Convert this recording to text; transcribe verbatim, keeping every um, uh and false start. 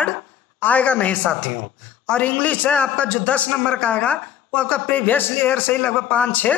आएगा नहीं साथियों। और इंग्लिश है आपका जो दस नंबर का आएगा वो आपका प्रीवियस ईयर से ही लगभग पाँच छः।